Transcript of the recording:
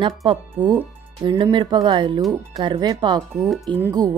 మినప్పప్పు, ఎండుమిరపకాయలు, కరివేపాకు, ఇంగువ.